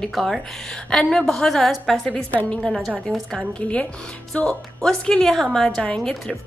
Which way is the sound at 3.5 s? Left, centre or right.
Left.